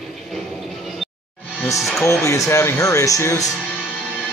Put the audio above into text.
Mrs. Colby is having her issues.